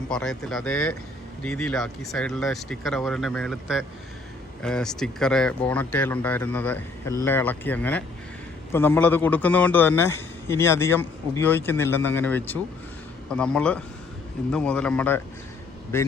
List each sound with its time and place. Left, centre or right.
0.1 s a man's voice: centre